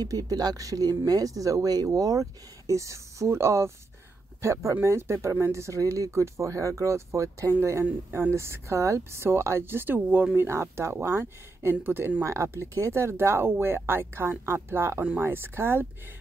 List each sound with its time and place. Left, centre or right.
0.0 s speech: right
8.1 s speech: right
15.0 s speech: right